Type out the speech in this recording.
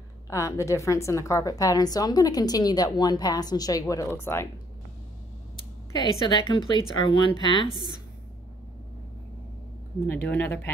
The difference in the carpet pattern. So I'm going to continue that one pass and show you what it looks like. Okay, so that completes our one pass. I'm going to do another pass.